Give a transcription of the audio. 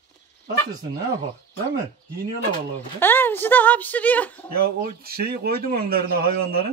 Nasılsın ne yapak? Değil mi? Giyiniyorlar vallahi bir de. Ha, şu da hapşırıyor. Ya o şeyi koydum önlerine hayvanların.